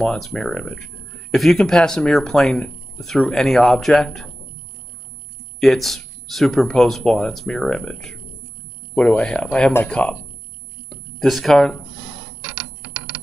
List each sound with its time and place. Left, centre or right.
0.0 s speech: centre
5.6 s speech: centre
10.9 s a sound: centre